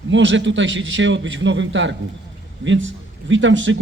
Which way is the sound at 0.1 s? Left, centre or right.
Right.